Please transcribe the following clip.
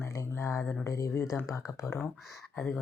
இல்லைங்களா, அதனுடைய ரிவ்யூ தான் பார்க்க போகிறோம். அதுக்கு.